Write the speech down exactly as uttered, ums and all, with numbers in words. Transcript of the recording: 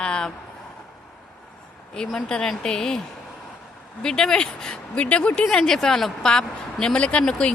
ఏమంటారంటే బిడ్డ బిడ్డ పుట్టిందని చెప్పేవాళ్ళం. పాప నెమలి కన్నుకు.